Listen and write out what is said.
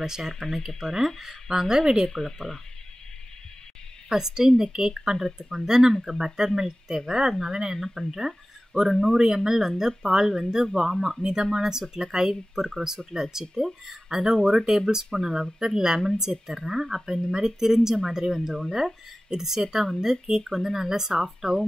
Share பண்ணிக்க போகிறேன். வாங்க வீடியோக்குள்ளே போகலாம். ஃபஸ்ட்டு இந்த கேக் பண்ணுறதுக்கு வந்து நமக்கு பட்டர் மில்க் தேவை. அதனால நான் என்ன பண்ணுறேன், ஒரு 100 ml வந்து பால் வந்து வாமாக மிதமான சூட்டில் கை பொறுக்கிற சூட்டில் வச்சுட்டு அதில் ஒரு டேபிள் ஸ்பூன் அளவுக்கு லெமன் சேர்த்துட்றேன். அப்போ இந்த மாதிரி திரிஞ்ச மாதிரி வந்துடும்ல. இது சேர்த்தா வந்து கேக் வந்து நல்லா சாஃப்டாகவும்